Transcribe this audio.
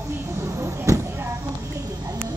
Khi có sự cố cháy xảy ra không chỉ gây thiệt hại lớn.